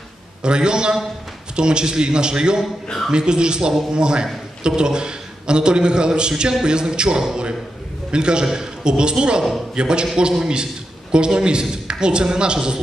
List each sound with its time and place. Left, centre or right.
0.4 s a man's voice: right